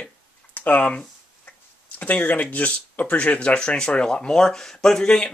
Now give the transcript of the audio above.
I think you're going to just appreciate the Doctor Strange story a lot more. But if you're getting it